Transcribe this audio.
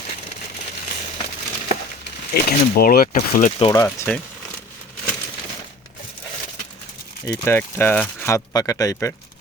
এখানে বড় একটা ফুলের তোড়া আছে। এটা একটা হাত পাকা টাইপের।